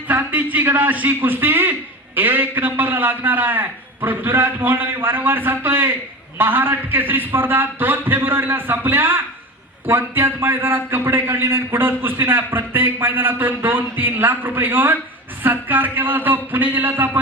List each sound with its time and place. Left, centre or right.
0.1 s a man's voice: right